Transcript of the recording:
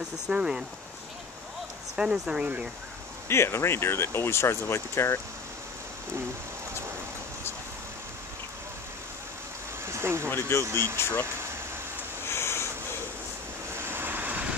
Is the snowman. Sven is the reindeer. Yeah, the reindeer that always tries to bite the carrot. That's what we're gonna call this one. This thing Way to go, lead truck.